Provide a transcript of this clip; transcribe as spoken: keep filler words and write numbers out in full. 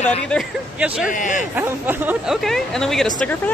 That either. Yeah, sure. Yeah. I have a phone. Okay. And then we get a sticker for that.